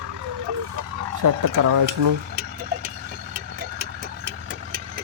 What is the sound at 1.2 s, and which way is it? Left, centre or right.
Speech, right.